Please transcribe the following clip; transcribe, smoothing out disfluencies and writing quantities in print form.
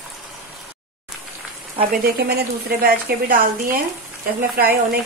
अब ये देखिए मैंने दूसरे बैच के भी डाल दिए हैं। इसमें फ्राई होने।